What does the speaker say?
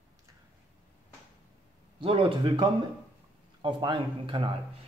So Leute, willkommen auf meinem Kanal.